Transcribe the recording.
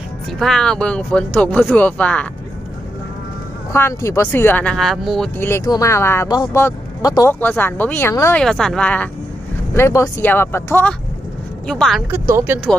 สิพามาเบิ่งฝนตกบ่ทั่วฟ้า ความที่บ่เชื่อนะคะหมู่ตีเล็กโทรมาว่าบ่ตกว่าซั่นบ่มีหยังเลยว่าซั่นว่า เลยบ่เชื่อว่าปะโถ อยู่บ้านคือตกจนท่วม